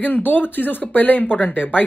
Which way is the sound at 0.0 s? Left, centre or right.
Left.